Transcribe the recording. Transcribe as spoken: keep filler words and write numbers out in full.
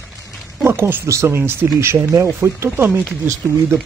Uma construção em estilo Enxaimel foi totalmente destruída.